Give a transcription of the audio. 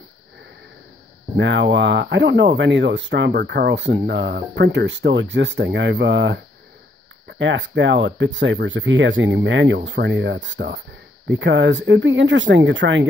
Now, I don't know if any of those Stromberg Carlson printers still existing. I've asked Al at BitSavers if he has any manuals for any of that stuff, because it would be interesting to try and